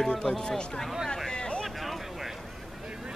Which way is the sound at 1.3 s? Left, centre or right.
Left.